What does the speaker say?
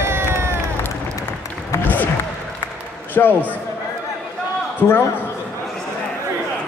Shells. 2 rounds.